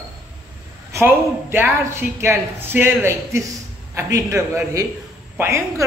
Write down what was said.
How dare she can say like this அப்படின்ற மாதிரி பயங்கர.